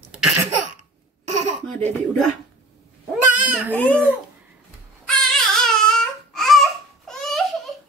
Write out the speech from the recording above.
Mah Dedi udah. Udah.